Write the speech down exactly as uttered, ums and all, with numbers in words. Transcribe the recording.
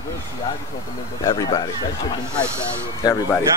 Everybody. Everybody.